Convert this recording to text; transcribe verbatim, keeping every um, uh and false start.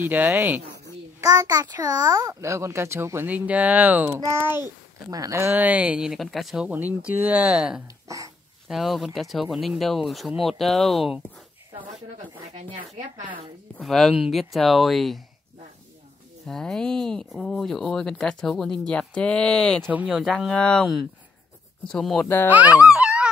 Gì đấy? Con cá sấu. Đâu con cá sấu của Ninh đâu? Đây. Các bạn ơi, nhìn thấy con cá sấu của Ninh chưa? Đâu, con cá sấu của Ninh đâu? Số một đâu? Vâng, biết rồi. Đấy, ôi trời ơi, con cá sấu của Ninh đẹp thế. Sấu nhiều răng không? Số một đâu?